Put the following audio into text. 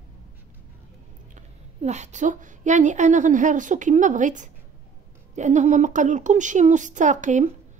لاحظتوا؟ يعني أنا غنهرسو كما بغيت، لأنهم ما قالوا لكم شي مستقيم.